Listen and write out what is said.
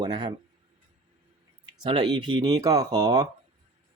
นะครับ สำหรับ EP นี้ก็ขอ